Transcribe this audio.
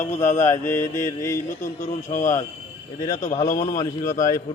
বোঝা যায় যে এদের এই নতুন তরুণ সমাজ, এদের এত ভালো মন মানসিকতা এই।